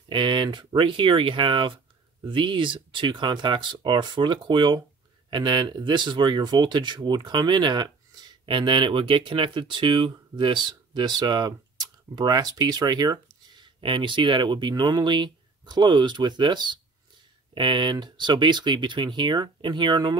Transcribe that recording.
And right here you have these two contacts are for the coil, and then this is where your voltage would come in at, and then it would get connected to this brass piece right here. And you see that it would be normally closed with this. And so basically between here and here are normally